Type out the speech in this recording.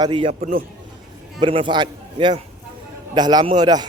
Hari yang penuh bermanfaat ya. Dah lama dah.